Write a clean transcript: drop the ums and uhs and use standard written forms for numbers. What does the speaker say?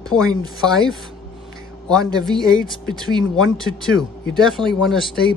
0.5. On the V8s between 1 to 2. You definitely want to stay